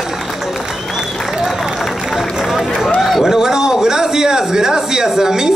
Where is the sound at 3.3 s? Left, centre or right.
Centre.